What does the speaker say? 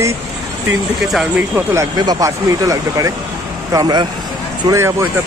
3 থেকে 4 মিনিট মতো লাগবে বা 5 মিনিটও লাগতে পারে। তো আমরা চলে যাবো। এটা।